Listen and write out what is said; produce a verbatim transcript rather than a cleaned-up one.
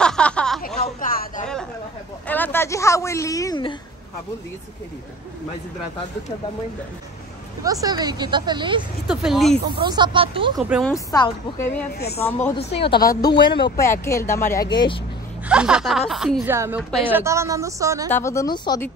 Recalcada. Ela, ela tá de Halloween. Rabo liso, querida. Mais hidratado do que a da mãe dela. E você, Vicky, tá feliz? Estou feliz. Comprou um sapato? Comprei um salto, porque, minha filha, pelo amor do Senhor, tava doendo meu pé aquele da Maria Gueixa. E já tava assim já, meu pé. Já tava dando sol, né? Tava dando sol de